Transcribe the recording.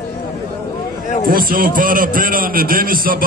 Poslije ovog para Peran Denisa.